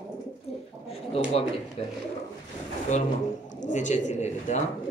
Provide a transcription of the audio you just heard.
Și două boabe de piper. Pe urmă, 10 zilele, da?